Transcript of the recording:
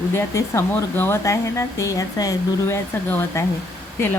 उद्या ते समोर गवत आहे ना, ते याचं आहे, दुर्व्याचं गवत आहे ते.